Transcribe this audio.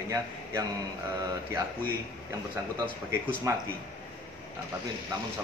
Yang diakui yang bersangkutan sebagai Gus Maki. Nah, tapi namun.